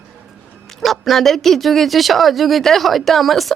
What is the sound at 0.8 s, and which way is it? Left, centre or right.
Speech, centre.